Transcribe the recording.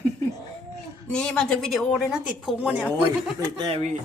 นี่บันทึกวิดีโอด้วยนะติดพุงวะเนี่ย โอ้ยติดแน่พี่